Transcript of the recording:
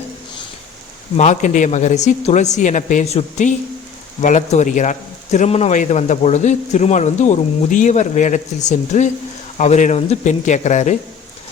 மார்க்கண்டேய மகரிஷி துளசி என பெயர் சுட்டி வளர்த்து வருகிறார். திருமண வயது வந்த பொழுது திருமால் வந்து ஒரு முதியவர் வேடத்தில் சென்று அவரிடம் வந்து பெண் கேட்குறாரு.